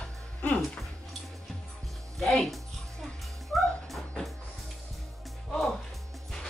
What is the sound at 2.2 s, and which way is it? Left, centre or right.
Speech, centre.